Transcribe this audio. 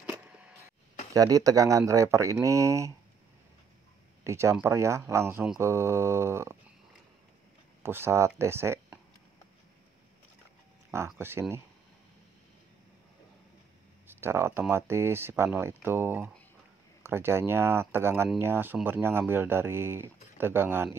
Jadi tegangan driver ini di jumper ya, langsung ke pusat DC. Nah, ke sini. Secara otomatis si panel itu kerjanya, tegangannya, sumbernya ngambil dari tegangan.